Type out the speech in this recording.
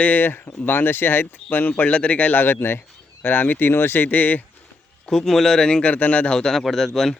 ते बांध असे आहेत, पण पडला तरी काही लागत नाही, कारण आम्ही 3 वर्ष इथे खूप मुलं रनिंग करताना, धावताना पडतात, पण.